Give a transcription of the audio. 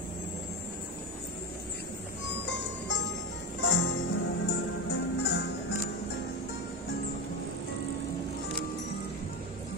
(no speech)